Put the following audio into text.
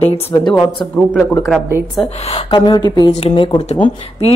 Updates வந்து WhatsApp குரூப்பில் கொடுக்குற அப்டேட்ஸை கம்யூனிட்டி பேஜ்லையுமே கொடுத்துருவோம்.